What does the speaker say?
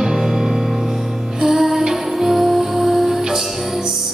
I watch the